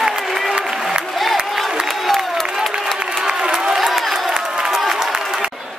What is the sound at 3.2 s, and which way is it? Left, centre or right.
Crowd, centre.